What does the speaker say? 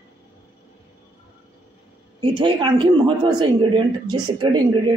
इथे एक आणखी महत्त्वाचं इन्ग्रेडियंट, जे सिक्रेट इन्ग्रेडियंट.